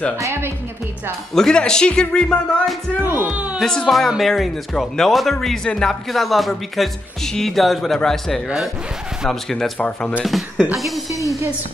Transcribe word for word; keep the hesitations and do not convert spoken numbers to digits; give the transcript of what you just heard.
I am making a pizza. Look at that, she can read my mind too. Oh. This is why I'm marrying this girl. No other reason, not because I love her, because she does whatever I say, right? No, I'm just kidding, that's far from it. I give a feeling you kiss.